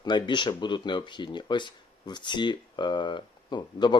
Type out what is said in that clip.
Найбільше будуть необхідні. Ось в ці, ну,